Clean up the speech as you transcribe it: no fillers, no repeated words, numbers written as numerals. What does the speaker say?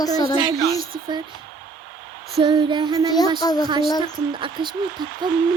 Arkadaşlar 1-0. Şöyle hemen Siyah kazaklar. karşı takımda arkadaşlar takımın.